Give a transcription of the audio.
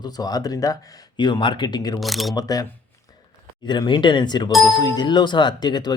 So ಆದ್ದರಿಂದ ಈ marketing ಇರ್ಬೋದು ಮತ್ತು ಇದರ ಮೇಂಟೆನೆನ್ಸ್ ಇರ್ಬೋದು, ಸೊ ಇದೆಲ್ಲವೂ ಸಹ ಅತ್ಯಗತ್ಯವಾಗಿ.